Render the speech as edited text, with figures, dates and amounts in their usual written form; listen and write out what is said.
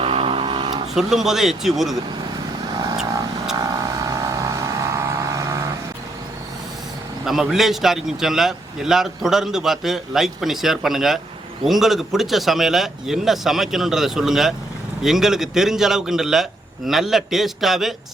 சொல்லும் போதே எச்சி ஊறுது. நம்ம வில்லேஜ் ஸ்டார் கிச்சனில் எல்லோரும் தொடர்ந்து பார்த்து லைக் பண்ணி ஷேர் பண்ணுங்கள். உங்களுக்கு பிடிச்ச சமையலை என்ன சமைக்கணுன்றதை சொல்லுங்கள். எங்களுக்கு தெரிஞ்ச அளவுக்குன்னு இல்லை, நல்ல டேஸ்ட்டாகவே.